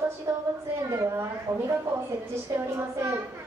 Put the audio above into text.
都市動物園ではゴミ箱を設置しておりません。